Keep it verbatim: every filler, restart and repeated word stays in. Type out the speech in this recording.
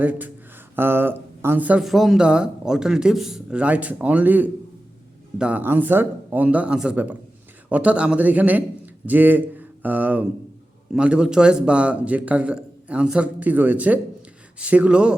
Answer from the alternatives, write only the answer on the answer paper. অর্থাৎ আমাদের এখানে যে মাল্টিপল choice বা যে আনসারটি রয়েছে, সেগুলো।